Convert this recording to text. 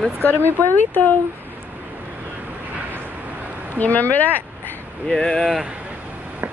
Let's go to mi pueblito. You remember that? Yeah.